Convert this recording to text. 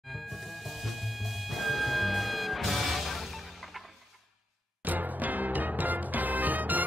(no speech)